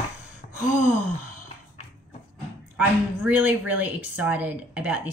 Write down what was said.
Oh, I'm really, really excited about this.